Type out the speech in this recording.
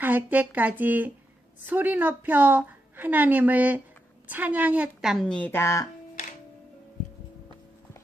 갈 때까지 소리 높여 하나님을 찬양했답니다.